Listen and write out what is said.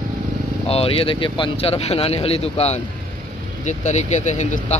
और ये देखिए पंचर बनाने वाली दुकान, जिस तरीके से हिंदुस्तान।